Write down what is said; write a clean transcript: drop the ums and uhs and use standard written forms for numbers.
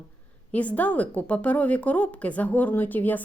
Іздалеку паперові коробки, загорнуті в